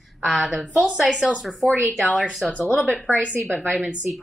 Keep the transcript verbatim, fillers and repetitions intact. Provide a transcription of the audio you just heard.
Uh, the full size sells for forty-eight dollars, so it's a little bit pricey, but vitamin C